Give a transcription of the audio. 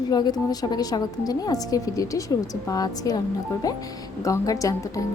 ব্লগে তোমাদের সবাইকে স্বাগতম জানিয়ে আজকের ভিডিওটি শুরু করছি। বা আজকে রান্না করবে গঙ্গার জ্যান্ত ট্যাংরা।